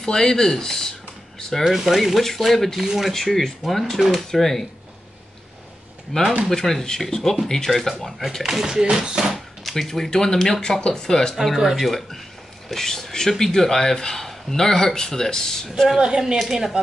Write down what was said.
Flavors. So, buddy, which flavor do you want to choose? 1, 2, or 3? Mum, which one did you choose? Oh, he chose that one. Okay. Which is? We're doing the milk chocolate first. I'm going to review it. It should be good. I have no hopes for this. Don't let him near peanut butter.